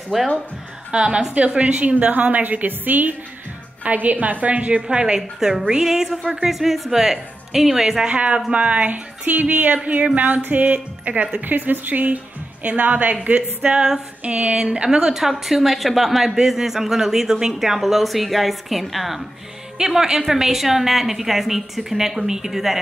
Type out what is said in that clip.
Well. I'm still furnishing the home, as you can see. I get my furniture probably like 3 days before Christmas, but anyways, I have my TV up here mounted. I got the Christmas tree and all that good stuff. And I'm not gonna talk too much about my business. I'm gonna leave the link down below so you guys can get more information on that. And if you guys need to connect with me, you can do that.